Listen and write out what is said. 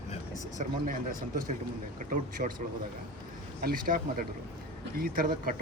Sir, ಮೊನ್ನೆ ಅಂದರೆ Santosh theatre ಮುಂದೆ ಕಟೌಟ್ ಶಾಟ್ಸ್ ಒಳಗೆ ಹೋದಾಗ ಅಲ್ಲಿ ಸ್ಟಾಫ್ ಮಾತಾಡಿದ್ರು, ಈ ಥರದ.